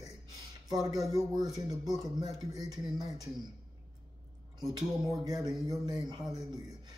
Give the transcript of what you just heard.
Father God, your words in the book of Matthew 18 and 19. Where two or more gather in your name, hallelujah.